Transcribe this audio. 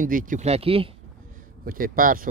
Indítjuk neki, hogyha egy párszor.